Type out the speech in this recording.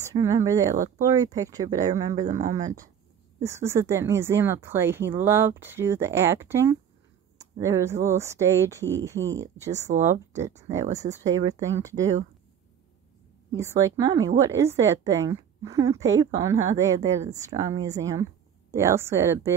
Remember that look blurry picture, but I remember the moment. This was at that Museum of Play. He loved to do the acting. There was a little stage. He just loved it. That was his favorite thing to do. He's like, Mommy, what is that thing? Payphone, how they had that at the Strong Museum. They also had a big